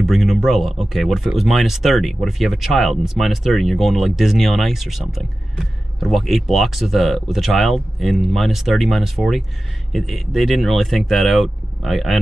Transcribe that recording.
Bring an umbrella. Okay, what if it was minus 30? What if you have a child and it's minus 30 and you're going to like Disney on Ice or something? I'd walk 8 blocks with a child in minus 30, minus 40. They didn't really think that out. I